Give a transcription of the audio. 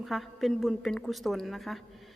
ค่ะ เป็นบุญเป็นกุศลนะคะ